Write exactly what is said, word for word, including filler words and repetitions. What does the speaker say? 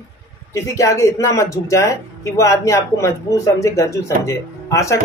किसी के आगे इतना मत झुक जाए कि वो आदमी आपको मजबूर समझे, गज्जू समझे। आशा।